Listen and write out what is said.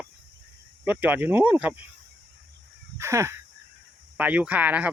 รถจอดอยู่นู้นครับ ป่ายูคานะครับ